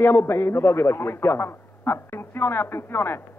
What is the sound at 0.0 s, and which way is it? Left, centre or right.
A man's voice, left.